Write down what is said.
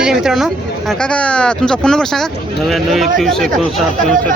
मित्रांनो. आणि काका, तुमचा फोन नंबर सांगा. 99215964.